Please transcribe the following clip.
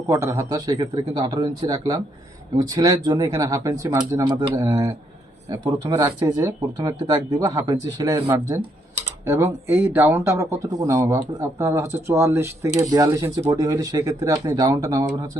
Quarter হাতা, সেক্ষেত্রে কিন্তু 18 ইঞ্চি রাখলাম। এবং সেলাইয়ের জন্য এখানে half inch margin আমাদের প্রথমে রাখছি, যে প্রথমে একটি দাগ দিব হাফ ইঞ্চি সেলাইয়ের মার্জিন। এবং এই ডাউনটা আমরা কতটুকু নামাবো, আপনারা হচ্ছে 44 থেকে 42 ইঞ্চি বডি হলে সেক্ষেত্রে আপনি ডাউনটা নামাবেন হচ্ছে।